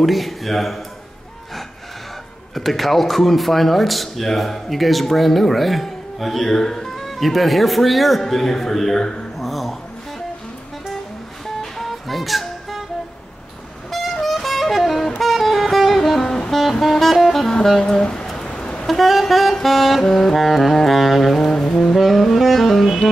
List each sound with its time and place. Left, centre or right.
0.0 s speech: centre
2.5 s speech: centre
9.4 s dog: centre
11.8 s music: centre
14.2 s music: centre
16.8 s saxophone: centre
17.7 s speech: centre
18.3 s music: centre
18.9 s music: centre
19.6 s speech: centre
21.5 s music: centre
21.9 s saxophone: centre